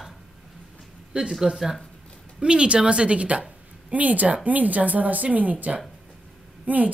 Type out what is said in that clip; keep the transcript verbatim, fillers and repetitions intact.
藤子さん。ミニちゃん忘れてきた。ミニちゃん、ミニちゃん探して、ミニちゃん。ミニ。